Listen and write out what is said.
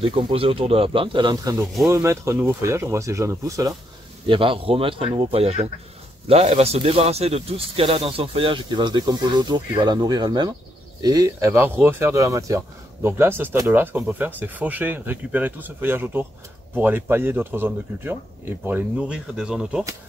Décomposée autour de la plante, elle est en train de remettre un nouveau feuillage, on voit ces jeunes pousses là, et elle va remettre un nouveau paillage. Donc là, elle va se débarrasser de tout ce qu'elle a dans son feuillage qui va se décomposer autour, qui va la nourrir elle-même, et elle va refaire de la matière. Donc là, à ce stade-là, ce qu'on peut faire, c'est faucher, récupérer tout ce feuillage autour pour aller pailler d'autres zones de culture et pour aller nourrir des zones autour.